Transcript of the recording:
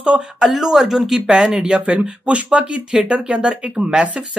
दोस्तों अल्लू अर्जुन की pan India film Pushpa की थिएटर के अंदर एक मैसिव।